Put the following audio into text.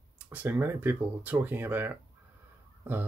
I've seen many people talking about